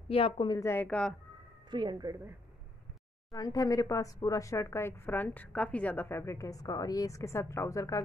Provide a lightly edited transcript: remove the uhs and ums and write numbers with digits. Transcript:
ये आपको मिल जाएगा 300 में। फ्रंट है मेरे पास पूरा शर्ट का एक फ्रंट, काफ़ी ज़्यादा फैब्रिक है इसका। और ये इसके साथ ट्राउज़र का।